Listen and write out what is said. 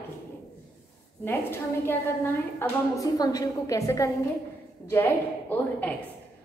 Next हमें क्या करना है, अब हम उसी फंक्शन को कैसे करेंगे, z और x।